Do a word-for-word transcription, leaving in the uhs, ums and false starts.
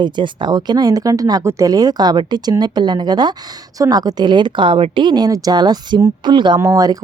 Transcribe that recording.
చేస్తా, ఓకేనా? ఎందుకంటే నాకు తెలియదు కాబట్టి, చిన్న పిల్లని కదా, సో నాకు తెలియదు కాబట్టి నేను చాలా సింపుల్గా అమ్మవారికి.